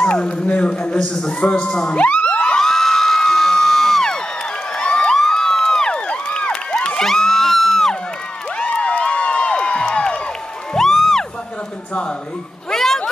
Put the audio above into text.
Kind of new, and this is the first time. Fuck it up entirely. We don't